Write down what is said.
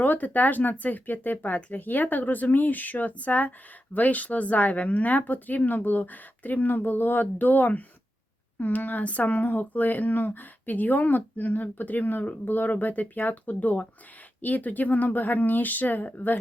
Теж на цих п'яти петлях. Я так розумію, що це вийшло зайвим. Не потрібно було, потрібно було до самого клину підйому, потрібно було робити п'ятку до. І тоді воно би гарніше виглядало.